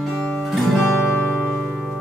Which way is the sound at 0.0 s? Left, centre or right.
Centre.